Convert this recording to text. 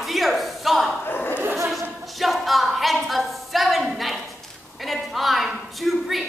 Dear son, which is just a hence a 7 night, and a time too brief.